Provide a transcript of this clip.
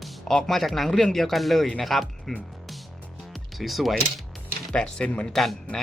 ออกมาจากหนังเรื่องเดียวกันเลยนะครับ สวยๆ 8 เซนเหมือนกันนะ